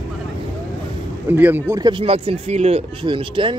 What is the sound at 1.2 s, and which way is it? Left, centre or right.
Speech, centre.